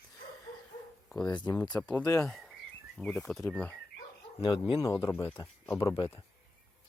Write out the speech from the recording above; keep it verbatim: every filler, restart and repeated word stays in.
Коли знімуться плоди, буде потрібно неодмінно обробити. обробити.